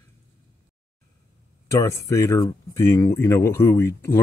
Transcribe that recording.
Darth Vader being, you know, who we